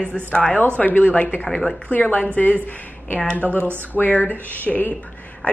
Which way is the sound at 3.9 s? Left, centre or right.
Left.